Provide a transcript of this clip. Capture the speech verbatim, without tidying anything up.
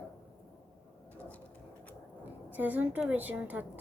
제 손톱이 지금 다.